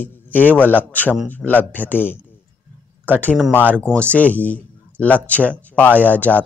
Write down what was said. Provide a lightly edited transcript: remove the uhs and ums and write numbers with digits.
एव लक्ष्यं लभ्यते। कठिन मार्गों से ही लक्ष्य पाया जाता।